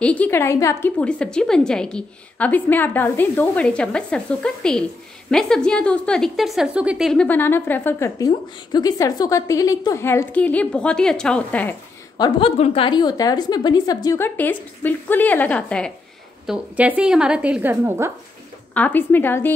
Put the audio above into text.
एक ही कढ़ाई में आपकी पूरी सब्जी बन जाएगी। अब इसमें आप डाल दें 2 बड़े चम्मच सरसों का तेल। मैं सब्जियां दोस्तों अधिकतर सरसों के तेल में बनाना प्रेफर करती हूँ, क्योंकि सरसों का तेल एक तो हेल्थ के लिए बहुत ही अच्छा होता है और बहुत गुणकारी होता है और इसमें बनी सब्जियों का टेस्ट बिल्कुल ही अलग आता है। तो जैसे ही हमारा तेल गर्म होगा आप इसमें डाल दें।